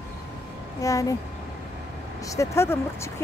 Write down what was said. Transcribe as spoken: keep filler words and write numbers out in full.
Yani işte tadımlık çıkıyor.